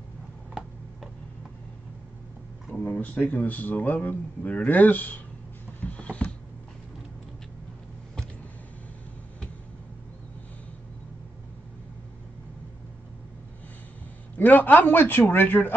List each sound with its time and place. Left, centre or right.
0.6 s tick-tock: centre
2.7 s speech: centre
5.8 s a sound: centre
14.3 s speech: left